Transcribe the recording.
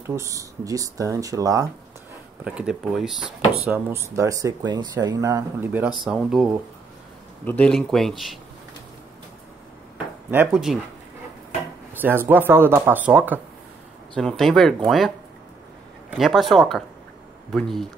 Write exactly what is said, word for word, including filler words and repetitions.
Distante lá, para que depois possamos dar sequência aí na liberação do, do delinquente. Né, Pudim? Você rasgou a fralda da Paçoca? Você não tem vergonha? Né, Paçoca? Bonito.